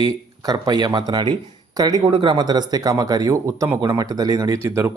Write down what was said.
ಕರ್ಪಯ್ಯ ಮಾತನಾಡಿ, ಕರಡಿಗೋಡು ಗ್ರಾಮದ ರಸ್ತೆ ಕಾಮಗಾರಿಯು ಉತ್ತಮ ಗುಣಮಟ್ಟದಲ್ಲಿ ನಡೆಯುತ್ತಿದ್ದರೂ.